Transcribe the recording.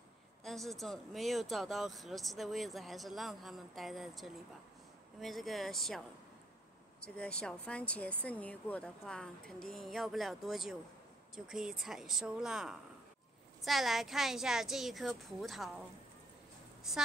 但是总没有找到合适的位置，还是让他们待在这里吧。因为这个小番茄圣女果的话，肯定要不了多久就可以采收啦。再来看一下这一颗葡萄。